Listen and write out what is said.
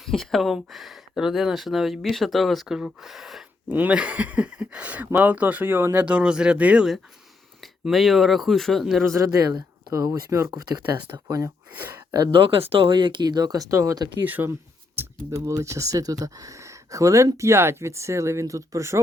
Я вам, родина, ще навіть більше того скажу. Ми, мало того, що його не дорозрядили, ми його, рахуй, що не розрядили. Того восьмерку в тих тестах, поняв? Доказ того який? Доказ того такий, що якби були часи тут. Хвилин 5 від сили він тут пройшов.